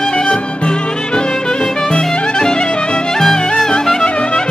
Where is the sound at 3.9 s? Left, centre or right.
Left.